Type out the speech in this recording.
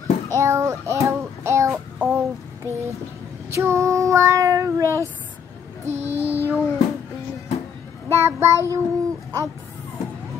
L L L O P Q R S T U V W X.